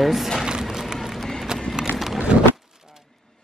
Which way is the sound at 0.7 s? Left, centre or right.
Centre.